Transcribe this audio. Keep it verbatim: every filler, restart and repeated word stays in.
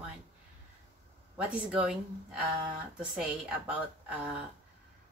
What he's going uh, to say about uh,